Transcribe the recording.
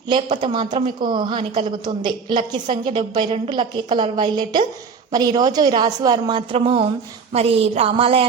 లేకపోతే మాత్రం మీకు హాని కలుగుతుంది. లక్కీ సంఖ్య 72, lucky colour violet. మరి ఈరోజు ఈ రాశి వారు మాత్రము మరి రామాలయానికి.